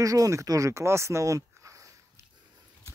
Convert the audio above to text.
Крыжовник тоже классно он.